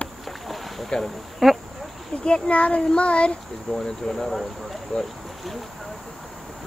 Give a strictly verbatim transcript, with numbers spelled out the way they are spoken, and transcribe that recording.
Look at him. He's getting out of the mud. He's going into another one. Look.